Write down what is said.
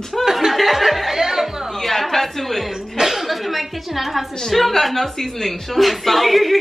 Hell no. Yeah, cut to it. Look at my kitchen. I don't have cinnamon. She don't got no seasoning. She don't have salt.